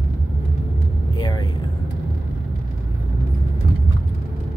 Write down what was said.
Area.